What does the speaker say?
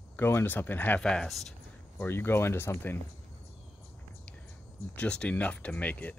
Go into something half-assed, or you go into something just enough to make it.